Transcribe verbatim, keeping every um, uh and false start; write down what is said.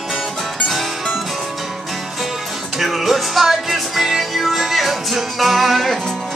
It looks like it's me and you again tonight.